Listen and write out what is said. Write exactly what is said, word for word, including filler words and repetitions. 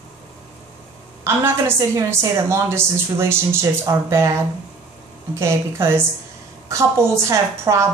I'm not gonna sit here and say that long distance relationships are bad, okay, because couples have problems.